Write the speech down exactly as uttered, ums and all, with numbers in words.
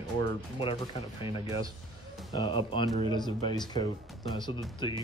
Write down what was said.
Or whatever kind of paint, I guess, uh, up under it as a base coat, uh, so that the